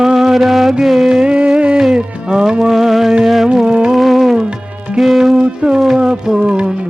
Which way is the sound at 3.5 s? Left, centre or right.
Right.